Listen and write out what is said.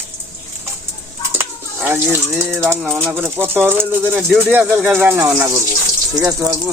আগে যে রান্না বান্না করে কত রইল যে ডিউটি আছে, খালি রান্না বান্না করবো, ঠিক আছে? আর কোনো।